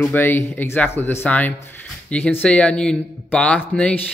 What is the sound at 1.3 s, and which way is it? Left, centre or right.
Speech, left.